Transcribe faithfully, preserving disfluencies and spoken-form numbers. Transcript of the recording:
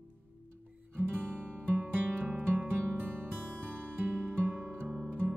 (no speech)